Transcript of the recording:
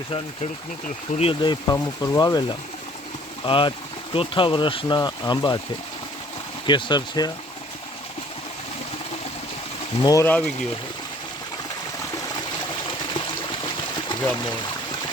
કિસાન ખેડૂત મિત્રો, સૂર્યોદય ફાર્મ ઉપર વાવેલા આ ચોથા વર્ષના આંબા છે, કેસર છે. મોર આવી ગયો છે, મોર.